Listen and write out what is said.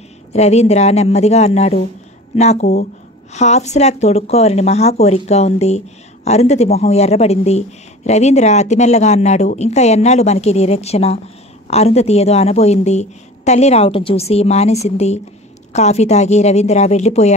రవీంద్ర నెమ్మదిగా అన్నాడు. నాకు హాఫ్ స్లాక్ తొడుక్కోవాలని మహా కోరికగా ఉంది. అరుంధతి మొహం ఎర్రబడింది. రవీంద్ర అతిమెల్లగా అన్నాడు, ఇంకా ఎన్నాళ్ళు మనకి నిరీక్షణ? అరుంధతి ఏదో అనబోయింది. తల్లి రావటం చూసి మానేసింది. కాఫీ తాగి రవీంద్ర వెళ్ళిపోయాడు.